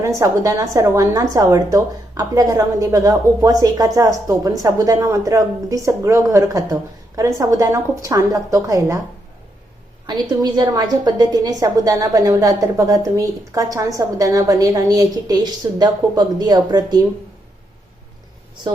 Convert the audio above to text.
कारण साबुदाणा सर्वांनाच आवडतो. आपल्या घरामध्ये बघा उपवास एकाचा असतो, पण साबुदाणा मात्र अगदी सगळं घर खातं, कारण साबुदाणा खूप छान लागतो खायला. आणि तुम्ही जर माझ्या पद्धतीने साबुदाणा बनवला तर बघा तुम्ही, इतका छान साबुदाणा बनेल आणि याची टेस्टसुद्धा खूप अगदी अप्रतिम. सो.